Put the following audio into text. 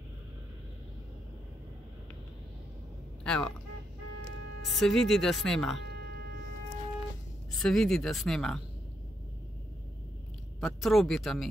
Evo, se vidi, da snema. Se vidi, da snema. Pa trobita mi.